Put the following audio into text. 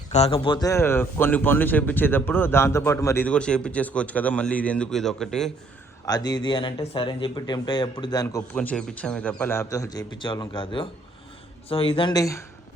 కాకపోతే కొన్ని పనులు చేయించేటప్పుడు దాంతోపాటు మరి ఇది కూడా చేయించేసుకోవచ్చు కదా, మళ్ళీ ఇది ఎందుకు, ఇది ఒకటి అది ఇది అని అంటే సరే అని చెప్పి టెంప్ట్ అయ్యేప్పుడు దానికి ఒప్పుకొని చేయించామే తప్ప లేకపోతే అసలు చేయించేవాళ్ళం కాదు. సో ఇదండి.